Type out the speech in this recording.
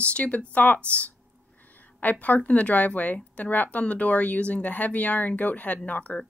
Stupid thoughts. I parked in the driveway, then rapped on the door using the heavy iron goat head knocker.